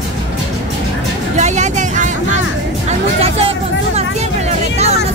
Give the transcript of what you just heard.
Yo allá al muchacho de Consuma siempre lo retaba, no.